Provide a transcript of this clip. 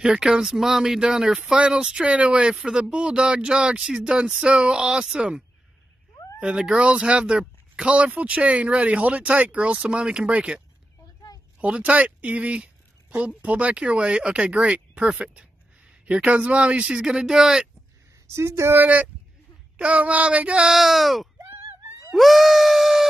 Here comes Mommy down her final straightaway for the Bulldog Jog. She's done so awesome. And the girls have their colorful chain ready. Hold it tight, girls, so Mommy can break it. Hold it tight. Hold it tight, Evie. Pull back your way. Okay, great. Perfect. Here comes Mommy. She's going to do it. She's doing it. Go, Mommy, go! Woo!